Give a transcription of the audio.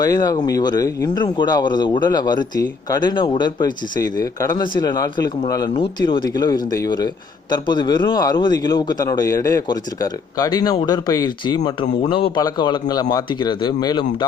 வயதாகும் இவர் இன்றும் கூட அவரது உடலை வருத்தி கடின உடற்பயிற்சி செய்து கடந்த சில நாட்களுக்கு முன்னால் 120 கிலோ இருந்த இவர் தற்போது வெறும் 60 கிலோவுக்கு தன்னோட எடையை குறைச்சிருக்காரு. கடின உடற்பயிற்சி மற்றும் உணவு பழக்க வழக்கங்களை மாத்திக்கிறது, மேலும்.